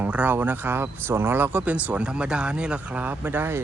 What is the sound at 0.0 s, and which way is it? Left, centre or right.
Speech, centre.